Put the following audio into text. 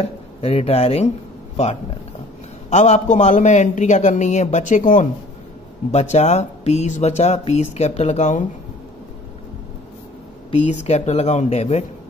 Retiring partner का। अब आपको मालूम है एंट्री क्या करनी है। बचे कौन बचा? पीस बचा, P's capital account, P's capital account debit।